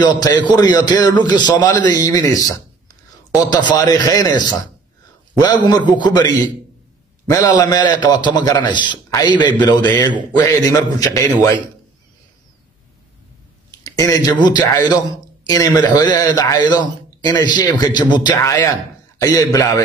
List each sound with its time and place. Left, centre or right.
0.0 s a man's voice: centre
13.8 s a man's voice: centre